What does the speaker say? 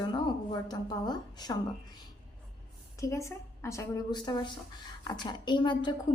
জন্য অপবর্তন পাওয়া সম্ভব। ঠিক আছে, আশা করি বুঝতে পারছো। আচ্ছা, এই ম্যাথটা খুব